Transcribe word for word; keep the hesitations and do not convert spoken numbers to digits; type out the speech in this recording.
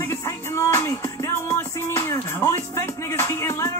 Niggas hating on me, they don't wanna see me in. All these fake niggas eating letter.